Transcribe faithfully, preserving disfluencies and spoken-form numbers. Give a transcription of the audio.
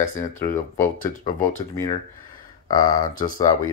Testing it through a voltage, a voltage meter, uh, just so that way.